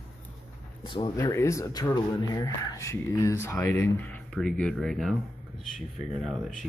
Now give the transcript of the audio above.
So there is a turtle in here. She is hiding pretty good right now because she figured out that she